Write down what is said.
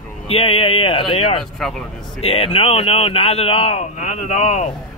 Yeah, they are. Much trouble in this city. Yeah, no, not at all, not at all.